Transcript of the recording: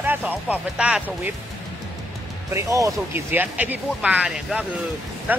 ด้า2 Ford Fiesta Swift Brio Suzuki Ciaz ไอที่พูดมาเนี่ยก็คือตั้ง